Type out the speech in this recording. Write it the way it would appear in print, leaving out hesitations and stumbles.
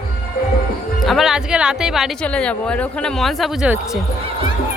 আবার আজকে রাতেই বাড়ি চলে যাব, আর ওখানে মনসা পুজো হচ্ছে।